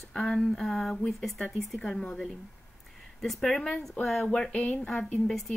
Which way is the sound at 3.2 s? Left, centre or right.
Centre.